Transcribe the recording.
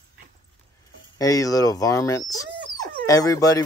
Hey, you little varmints. Everybody.